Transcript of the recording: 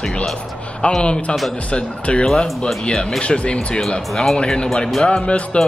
To your left. I don't know how many times I just said to your left, but yeah, make sure it's aiming to your left, because I don't want to hear nobody be like, I messed up.